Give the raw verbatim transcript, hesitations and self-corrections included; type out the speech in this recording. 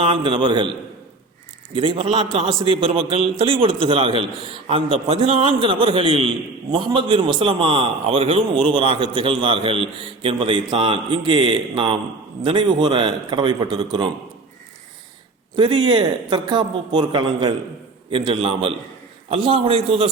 பதினான்கு நபர்கள். இதை வரலாற்று ஆசிரியர் பெருமக்கள் தெளிவுபடுத்துகிறார்கள். அந்த பதினான்கு நபர்களில் முகமது பின் மஸ்லமா அவர்களும் ஒருவராக திகழ்ந்தார்கள் என்பதைத்தான் இங்கே நாம் நினைவு கூற கடமைப்பட்டிருக்கிறோம். பெரிய தற்காப்பு போர்க்களங்கள் என்றில்லாமல் அல்லாஹ்வுடைய தூதர்.